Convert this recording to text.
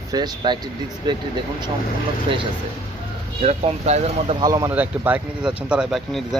Fresh. বাইকটির disk ব্রেকটি দেখুন সম্পূর্ণ ফ্রেশ আছে। যারা কম প্রাইসের মধ্যে ভালো মানের একটি বাইক নিতে যাচ্ছেন তারা এই বাইকটি নিতে।